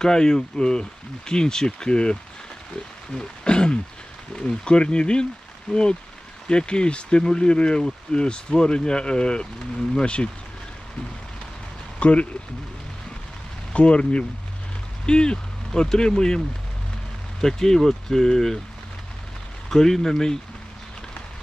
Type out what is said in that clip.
Каю кінчик корнівін, от, який стимулює створення значить, корнів, і отримуємо такий от вкорінений.